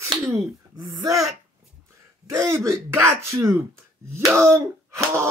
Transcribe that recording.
You, Zach, David got you, Young.